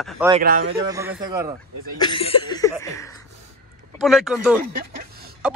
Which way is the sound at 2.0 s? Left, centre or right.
Centre.